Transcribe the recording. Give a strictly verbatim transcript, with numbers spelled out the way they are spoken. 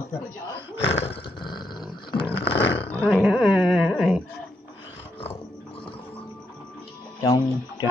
Trong.